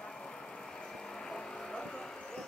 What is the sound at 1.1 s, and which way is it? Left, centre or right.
Vehicle, centre.